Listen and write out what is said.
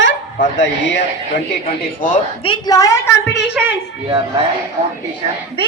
For the year 2024 with loyal competitions. We are lion competition.